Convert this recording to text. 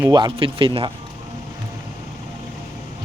หมูหวานฟินๆนะฮะ